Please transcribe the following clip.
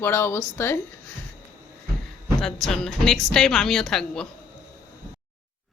পড়া অবস্থায়, তার জন্য নেক্সট টাইম আমিও থাকবো।